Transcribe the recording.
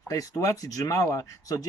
W tej sytuacji Drzymała codziennie.